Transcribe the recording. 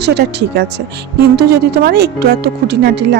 সেটা ঠিক আছে, কিন্তু যদি তোমার একটু একটু খুঁটিনাটি।